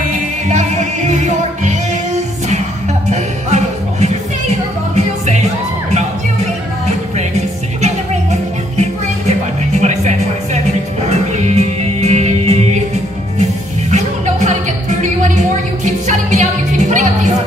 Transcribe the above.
That's what New York is. I was wrong too. Say you're wrong too. Say I was wrong about you being wrong. When you rang to say And the ring was the ring. If I meant what I said, reach for me. I don't know how to get through to you anymore. You keep shutting me out. You keep putting up these